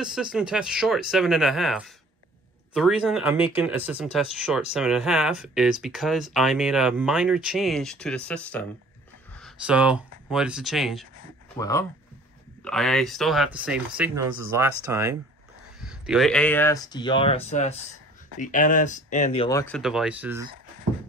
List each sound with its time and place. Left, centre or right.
0.0 s speech: centre
19.7 s speech: centre